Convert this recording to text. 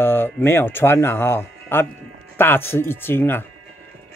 没有穿了哈，啊，大吃一惊啊。